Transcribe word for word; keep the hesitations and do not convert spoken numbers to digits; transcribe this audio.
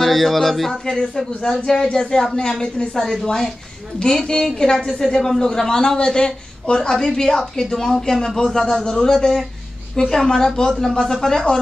ये वाला भी। साथ खैरियत से गुजर जाए, जैसे आपने हमें इतनी सारी दुआएं दी थी कराची से जब हम लोग रवाना हुए थे, और अभी भी आपकी दुआओं की हमें बहुत ज़्यादा ज़रूरत है क्योंकि हमारा बहुत लंबा सफ़र है। और।